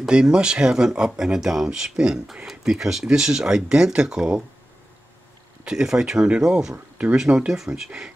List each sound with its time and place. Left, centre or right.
0.0 s speech: centre
5.7 s speech: centre
7.2 s speech: centre